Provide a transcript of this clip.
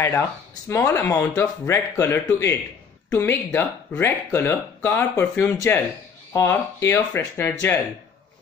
Add a small amount of red color to it to make the red color car perfume gel or air freshener gel.